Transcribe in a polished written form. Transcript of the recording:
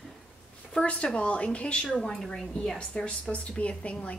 First of all, in case you're wondering, yes, there's supposed to be a thing like